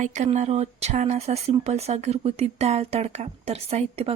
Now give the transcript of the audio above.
करणार आहोत छान असा सिंपलसा घरगुती डाळ तडका. तर साहित्य बघा.